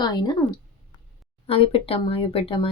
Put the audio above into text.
ఆయన అవి పెట్టమ్మా, ఇవి పెట్టమ్మా.